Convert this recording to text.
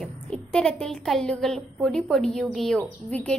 ഇത്തരത്തിൽ കല്ലുകൾ പൊടിപൊടിയുകയോ.